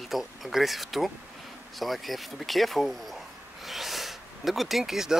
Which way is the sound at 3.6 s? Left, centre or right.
Centre.